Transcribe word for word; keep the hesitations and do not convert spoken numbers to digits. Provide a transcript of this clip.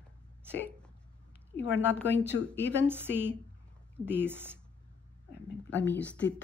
See, you are not going to even see this. I mean, let me use the